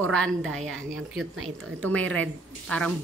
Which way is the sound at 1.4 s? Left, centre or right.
Right.